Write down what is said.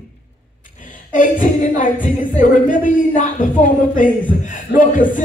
18 and 19, it said, remember ye not the former things, nor consider